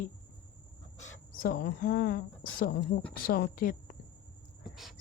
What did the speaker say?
25 26 27.